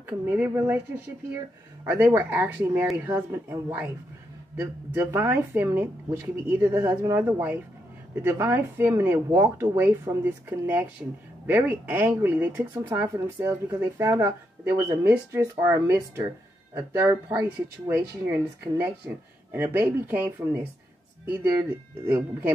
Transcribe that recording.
Committed relationship here, or they were actually married, husband and wife. The divine feminine, which could be either the husband or the wife, the divine feminine walked away from this connection very angrily. They took some time for themselves because they found out that there was a mistress or a mister, a third party situation here in this connection, and a baby came from this. Either it became